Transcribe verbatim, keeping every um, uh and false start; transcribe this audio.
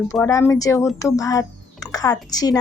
আর আমি যেহেতু ভাত খাচ্ছি না।